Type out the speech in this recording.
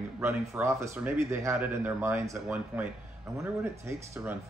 Running for office, or maybe they had it in their minds at one point, I wonder what it takes to run.